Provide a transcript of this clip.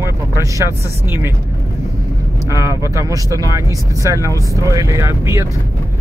Попрощаться с ними, потому что, ну, они специально устроили обед.